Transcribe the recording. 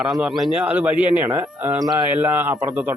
എന്ന് പറഞ്ഞു കഴിഞ്ഞാൽ അത് വഴി തന്നെയാണ്. എന്നാൽ എല്ലാ അപ്പുറത്ത്.